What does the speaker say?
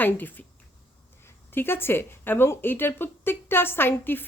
Scientific, ঠিক আছে? এবং এইটার প্রত্যেকটা সাইন্টিফিক।